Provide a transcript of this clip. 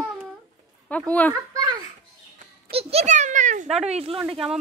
വാ പോവാ. ഇതവിടെ വീട്ടിലുണ്ട്. അമ്മ.